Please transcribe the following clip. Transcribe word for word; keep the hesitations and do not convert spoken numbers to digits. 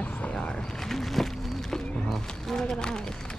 Yes, they are. Uh-huh. Look at the eyes.